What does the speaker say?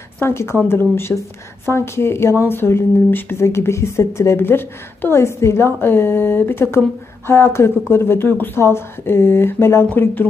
Sanki kandırılmışız, sanki yalan söylenilmiş bize gibi hissettirebilir. Dolayısıyla bir takım hayal kırıklıkları ve duygusal melankolik durum.